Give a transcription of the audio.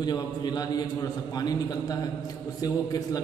जब आप खुजला दीजिए थोड़ा सा पानी निकलता है, उससे वो केस लगा।